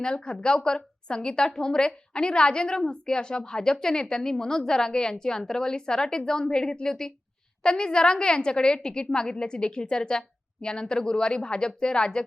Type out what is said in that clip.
मिनल खतगावकर, संगीता ठोंबरे आणि राजेंद्र म्हस्के अशा भाजपच्या नेत्यांनी मनोज जरांगे यांची अंतरवाली सराटीत जाऊन भेट घेतली होती. त्यांनी जरांगे यांच्याकडे तिकीट मागितल्याची देखील चर्चा आहे. यानंतर गुरुवारी भाजपचे राज्य